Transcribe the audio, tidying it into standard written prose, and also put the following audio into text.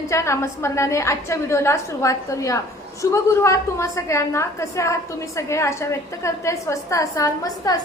नामस्मरणाने आजच्या व्हिडिओला सुरुवात करूया. शुभ गुरुवार तुम्हा सगळ्यांना. कसे आहात तुम्ही सगळे? आशा व्यक्त करते स्वस्थ असाल, मस्त.